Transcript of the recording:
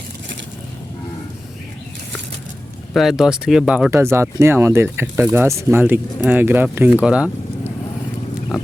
প্রায় 10 থেকে 12টা জাত নিয়ে আমাদের একটা গাছ মাল্টি গ্রাফটিং করা।